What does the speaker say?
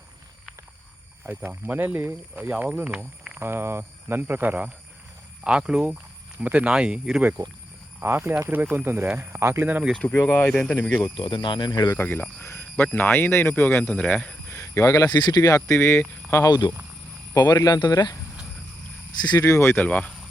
ಆಯಿತಾ? ಮನೆಯಲ್ಲಿ ಯಾವಾಗ್ಲೂ ನನ್ನ ಪ್ರಕಾರ ಆಕಳು ಮತ್ತು ನಾಯಿ ಇರಬೇಕು. ಆಕಳು ಯಾಕೆ ಇರಬೇಕು ಅಂತಂದರೆ, ಆಕಳಿಂದ ನಮಗೆ ಎಷ್ಟು ಉಪಯೋಗ ಇದೆ ಅಂತ ನಿಮಗೆ ಗೊತ್ತು, ಅದನ್ನು ನಾನೇನು ಹೇಳಬೇಕಾಗಿಲ್ಲ. ಬಟ್ ನಾಯಿಯಿಂದ ಏನು ಉಪಯೋಗ ಅಂತಂದರೆ, ಇವಾಗೆಲ್ಲ CCTV ಹಾಕ್ತೀವಿ, ಹಾಂ ಹೌದು, ಪವರ್ ಇಲ್ಲ ಅಂತಂದರೆ CCTV ಹೋಯ್ತಲ್ವಾ?